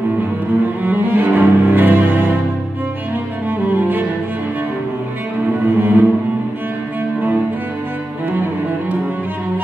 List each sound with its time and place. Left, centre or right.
0.8 s cello: right
3.4 s music: right
5.8 s cello: right